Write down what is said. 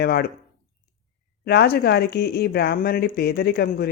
రాజుగారికి ఈ బ్రాహ్మణుడి పేదరికం.